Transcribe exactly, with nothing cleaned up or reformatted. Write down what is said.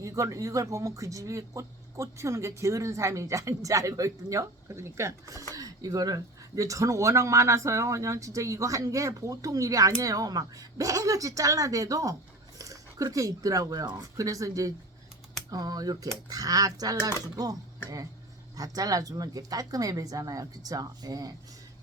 이걸 이걸 보면 그 집이 꽃, 꽃 키우는 게 게으른 사람인지 아닌지 알거든요. 그러니까 이거를 근데 저는 워낙 많아서요. 그냥 진짜 이거 한 게 보통 일이 아니에요. 막 매일같이 잘라대도 그렇게 있더라고요. 그래서 이제 어 이렇게 다 잘라주고, 예, 다 잘라주면 이렇게 깔끔해 보이잖아요. 그쵸? 예.